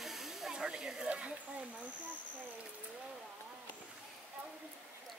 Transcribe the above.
That's hard to get rid of. Play Minecraft, play real life.